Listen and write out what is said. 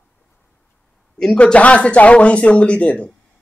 इनको जहां से चाहो वहीं से उंगली दे दो।